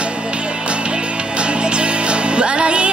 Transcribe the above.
笑い。